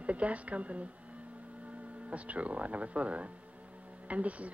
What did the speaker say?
The gas company. That's true. I never thought of that. And this is